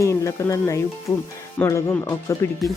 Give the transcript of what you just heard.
മീനിലൊക്കെ നന്നായി ഉപ്പും മുളകും ഒക്കെ പിടിക്കും.